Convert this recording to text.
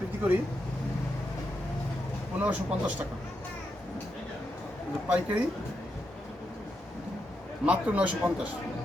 বিক্রি করি 1550 টাকা, পাইকারি মাত্র 950।